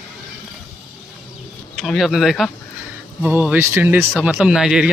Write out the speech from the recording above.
अभी आपने देखा वो वेस्ट इंडीज़ सब मतलब नाइजीरिया।